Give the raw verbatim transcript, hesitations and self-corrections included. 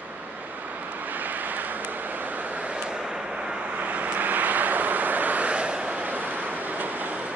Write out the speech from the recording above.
(no speech)